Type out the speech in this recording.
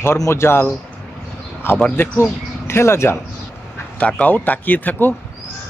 ধর্মজাল, আবার দেখো ঠেলা জাল। তাকাও, তাকিয়ে থাকো।